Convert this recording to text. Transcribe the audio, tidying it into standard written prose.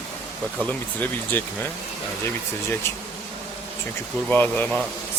Bakalım bitirebilecek mi? Bence bitirecek. Çünkü kurbağalama.